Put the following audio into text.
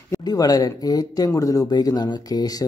മുടി വളരാൻ ഏറ്റവും കൂടുതൽ ഉപയോഗിക്കുന്നതാണ് കേശ.